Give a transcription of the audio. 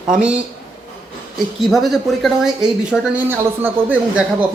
আমি এই কীভাবে যে পরীক্ষাটা হয় এই বিষয়টা নিয়ে আমি আলোচনা করবো এবং দেখাবো।